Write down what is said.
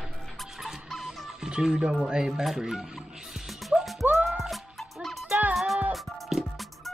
Two AA batteries. What? What's up?